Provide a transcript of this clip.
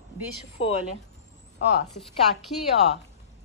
Bicho folha. Ó, se ficar aqui, ó.